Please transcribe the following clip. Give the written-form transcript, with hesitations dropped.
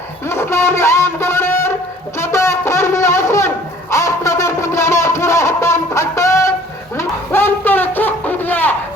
ইসলামী আন্দোলনের যত কর্মী আছেন, আপনাদের প্রতি আমার জোর আহ্বান থাকবে, অন্তরে চক্ষু দিয়া।